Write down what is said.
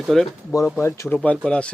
ভিতরে বড় পায়ের ছোট পায়ের করা আছে।